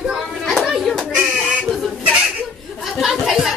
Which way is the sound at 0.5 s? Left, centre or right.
Centre.